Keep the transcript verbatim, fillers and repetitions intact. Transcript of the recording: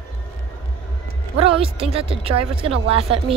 But I always think that the driver's gonna laugh at me.